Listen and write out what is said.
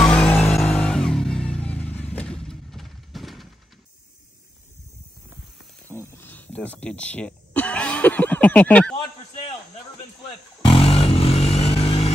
That's good shit. Quad for sale, never been flipped.